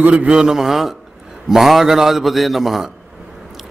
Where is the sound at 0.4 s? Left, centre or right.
Centre.